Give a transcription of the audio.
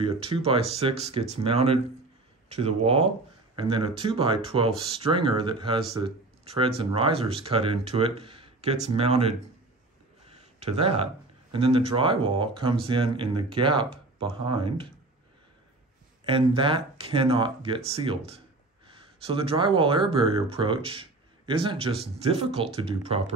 A 2x6 gets mounted to the wall, and then a 2x12 stringer that has the treads and risers cut into it gets mounted to that. And then the drywall comes in the gap behind, and that cannot get sealed. So the drywall air barrier approach isn't just difficult to do properly.